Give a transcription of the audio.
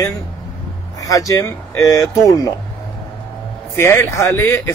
من حجم طولنا. في هاي الحالة.